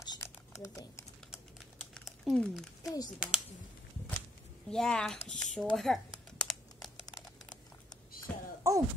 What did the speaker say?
The thing. Can I use the bathroom? Yeah, sure. Shut up. Oh.